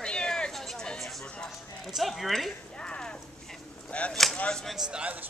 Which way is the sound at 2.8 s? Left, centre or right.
Centre.